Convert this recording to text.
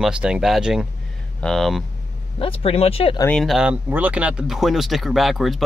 Mustang badging. That's pretty much it. I mean, we're looking at the window sticker backwards, but